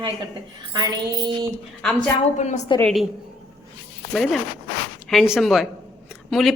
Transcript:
हाय करते. आणि आमचे आहो पण मस्त रेडी, बरं ना, हँडसम बॉय. मुली.